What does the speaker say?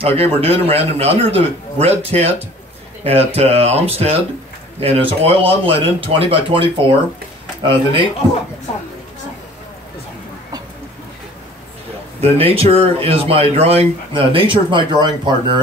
Okay, we're doing a random under the red tent at Almstead, and it's oil on linen, 20 by 24. The nature is my drawing. Nature is my drawing partner.